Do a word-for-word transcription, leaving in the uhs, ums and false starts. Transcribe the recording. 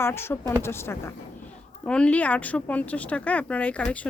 আটশো পঞ্চাশ টাকা, অনলি আটশো পঞ্চাশ টাকায় আপনারা এই কালেকশন।